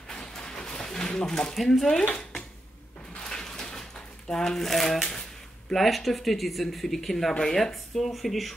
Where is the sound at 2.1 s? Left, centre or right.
Centre.